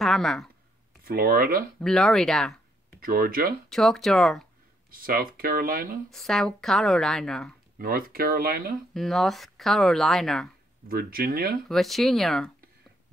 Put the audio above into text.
Florida, Florida, Georgia, Georgia, South Carolina, South Carolina, North Carolina, North Carolina, Virginia, Virginia.